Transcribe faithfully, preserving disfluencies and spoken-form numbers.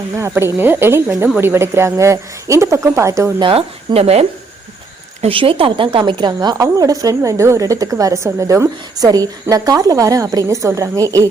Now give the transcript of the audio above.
அப்படின்னு எழில் வந்து முடிவெடுக்கிறாங்க. இந்த பக்கம் பார்த்தோம்னா நம்ம ஸ்வேதாவை தான் காமிக்கிறாங்க. அவங்களோட ஃப்ரெண்ட் வந்து ஒரு இடத்துக்கு வர சொன்னதும், சரி நான் கார்ல வரேன் அப்படின்னு சொல்றாங்க. ஏ.